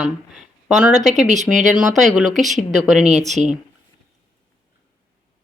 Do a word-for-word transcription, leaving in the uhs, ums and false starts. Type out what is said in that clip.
পনেরো থেকে বিশ মিনিটের মতো এগুলোকে সিদ্ধ করে নিয়েছি।